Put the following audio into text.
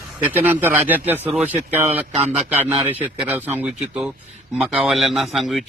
त्याच्यानंतर राज्यातल्या सर्व शेतकऱ्याला, कांदा काढणाऱ्या शेतकऱ्याला सांगू इच्छितो, मकावाल्यांना सांगू इच्छितो.